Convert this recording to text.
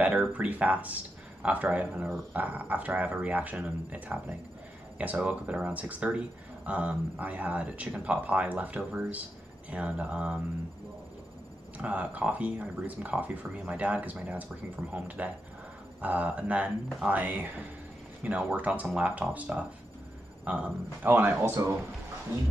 Better pretty fast after I have a reaction and it's happening. Yeah, so I woke up at around 6:30. I had chicken pot pie leftovers and coffee. I brewed some coffee for me and my dad because my dad's working from home today. And then I worked on some laptop stuff. Oh, and I also cleaned.